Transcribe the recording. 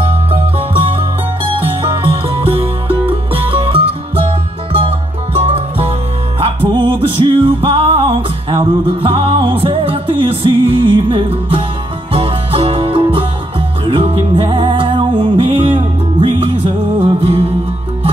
I pulled the shoebox out of the closet this evening, looking at old memories of you.